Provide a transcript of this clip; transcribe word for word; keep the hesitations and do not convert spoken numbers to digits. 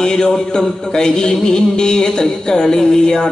നീരോട്ടും കരിമീന്റെ തൃക്കളിയാ.